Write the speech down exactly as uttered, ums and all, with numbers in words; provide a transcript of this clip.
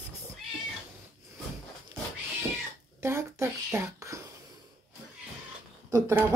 Так, так, так. Тут трава.